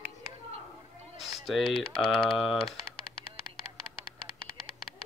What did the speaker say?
State of.